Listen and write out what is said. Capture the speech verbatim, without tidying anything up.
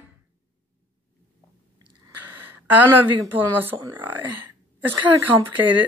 I don't know if you can pull the muscle in your eye. It's kind of complicated.